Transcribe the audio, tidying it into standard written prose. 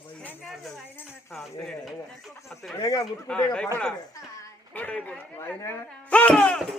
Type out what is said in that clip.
అత్తనే. ఏగా ముట్టుకుంటే డైపోడా. ఓ డైపోడా. అయినా.